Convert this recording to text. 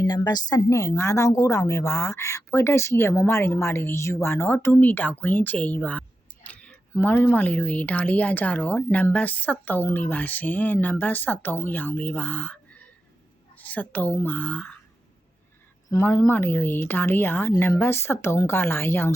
နံပါတ်12 9900နဲ့ပါ။ပွဲတက်ရှိတဲ့မမတွေညီမလေးတွေယူပါနော်2မီတာခွင်းကျယ်ကြီးပါ။မမတို့ညီမလေးတို့ရေဒါလေးကကြတော့နံပါတ်73လေးပါရှင်။နံပါတ်73အရောင်လေးပါ။73ပါ။မမတို့ညီမလေးတို့ရေဒါလေးကနံပါတ်73ကလာအရောင်။